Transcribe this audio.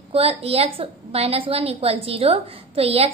X minus 1 equal 0, तो x।